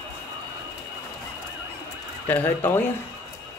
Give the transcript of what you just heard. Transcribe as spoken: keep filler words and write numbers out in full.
Trời hơi tối á.